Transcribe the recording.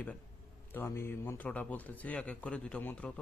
তো আমি মন্ত্রটা বলতেছি এক এক করে, দুইটা মন্ত্র। তো।